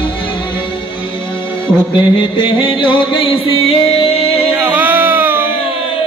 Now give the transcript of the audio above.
वो कहते हैं लोग इसे।